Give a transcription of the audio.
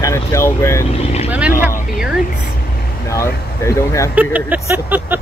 Kind of tell when women have beards. No, they don't have beards.